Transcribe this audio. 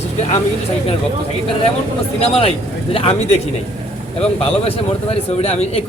আমি কিন্তু শাকিব খানের ভক্ত। শাকিব খানের এমন কোনো সিনেমা নাই যেটা আমি দেখি নাই, এবং ভালোবাসে মরতে পারি ছবিটা আমি।